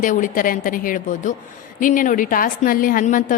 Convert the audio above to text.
ಉಳಿತಾರೆ ಅಂತಲೇ ಹೇಳ್ಬೋದು. ನಿನ್ನೆ ನೋಡಿ, ಟಾಸ್ಕ್ನಲ್ಲಿ ಹನುಮಂತ.